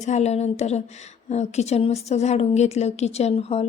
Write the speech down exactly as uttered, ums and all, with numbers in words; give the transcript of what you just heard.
झाल्यानंतर किचन मस्त झाडून घेतलं, किचन, हॉल.